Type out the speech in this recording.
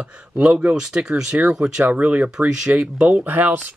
Logo stickers here, which I really appreciate. Bolthouse.